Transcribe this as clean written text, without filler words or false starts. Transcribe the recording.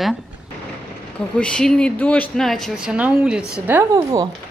Какой сильный дождь начался на улице, да, Вово?